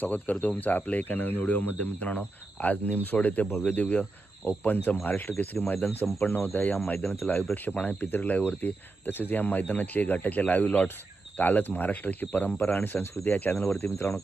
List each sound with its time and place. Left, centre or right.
0.0 s speech: left